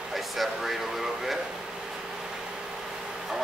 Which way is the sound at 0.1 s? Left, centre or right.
Centre.